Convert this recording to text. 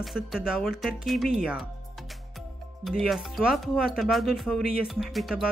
منصة تداول تركيبية. ديوس سواب هو تبادل فوري يسمح بتبادل.